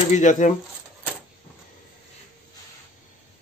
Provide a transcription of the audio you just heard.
भी जैसे हम।